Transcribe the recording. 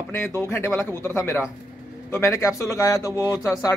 अपने 2 घंटे वाला कबूतर था मेरा, तो मैंने कैप्सूल लगाया तो वो।